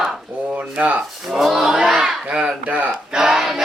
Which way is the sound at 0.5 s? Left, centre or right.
Right.